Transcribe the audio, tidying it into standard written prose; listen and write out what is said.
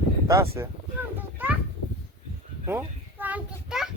તા છે. હું?